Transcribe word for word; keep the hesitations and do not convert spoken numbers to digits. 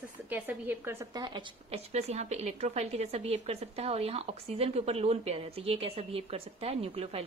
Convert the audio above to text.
कैसा बिहेव कर सकता है, H H plus यहाँ पे इलेक्ट्रोफाइल के जैसा बिहेव कर सकता है और यहाँ ऑक्सीजन के ऊपर लोन पेयर है तो ये कैसा बिहेव कर सकता है, न्यूक्लियोफाइल।